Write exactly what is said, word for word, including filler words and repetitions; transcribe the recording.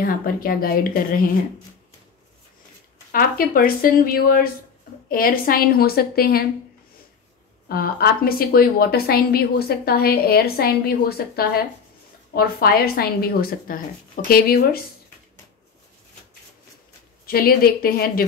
यहाँ पर क्या गाइड कर रहे हैं। आपके person viewers air sign हो सकते हैं, आप में से कोई वाटर साइन भी हो सकता है, एयर साइन भी हो सकता है और फायर साइन भी हो सकता है। ओके व्यूअर्स, चलिए देखते हैं।